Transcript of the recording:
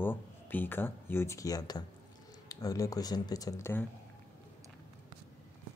वो पी का यूज किया था। अगले क्वेश्चन पे चलते हैं।